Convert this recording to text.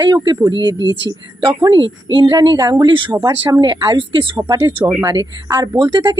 ওকে পরিয়ে দিয়েছি। তখনই ইন্দ্রাণী গাঙ্গুলি সবার সামনে আয়ুষকে সপাটে চড় মারে আর বলতে থাকে।